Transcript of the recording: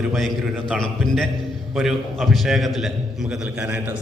ഒരു ഭയങ്കര ഒരു തണുപ്പിന്റെ ഒരു അഭിഷേകത്തിൽ നമുക്ക് നിൽക്കാനായിട്ട്.